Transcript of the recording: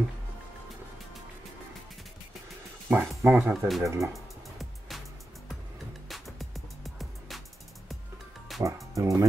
Bueno, vamos a encenderlo. Bueno, de momento.